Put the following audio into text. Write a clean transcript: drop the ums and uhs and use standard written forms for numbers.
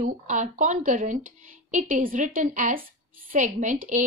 are concurrent, it is written as segment